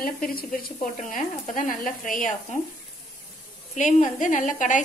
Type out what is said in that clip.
நல்லா பிரித்து பிரித்து போட்டுருங்க, அப்போ தான் நல்லா ஃப்ரை ஆகும். ஃப்ளேம் வந்து நல்லா கடாய்.